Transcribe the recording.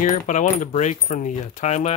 Here, but I wanted to break from the time lapse.